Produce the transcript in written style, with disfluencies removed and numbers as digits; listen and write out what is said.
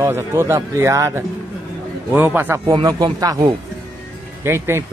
Toda ampliada. Hoje eu vou passar fome não, como tá rouco. Quem tem